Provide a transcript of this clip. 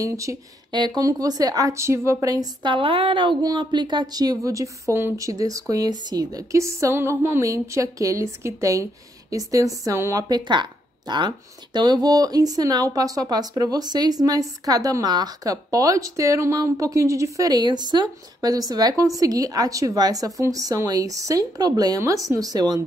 É como que você ativa para instalar algum aplicativo de fonte desconhecida, que são normalmente aqueles que têm extensão APK, tá? Então eu vou ensinar o passo a passo para vocês, mas cada marca pode ter um pouquinho de diferença, mas você vai conseguir ativar essa função aí sem problemas no seu Android.